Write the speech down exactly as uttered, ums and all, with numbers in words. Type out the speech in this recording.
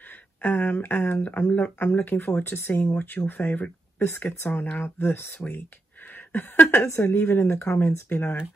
Um, and I'm, lo- I'm looking forward to seeing what your favorite biscuits are now this week. So leave it in the comments below.